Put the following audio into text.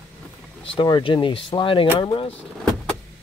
Storage in the sliding armrest.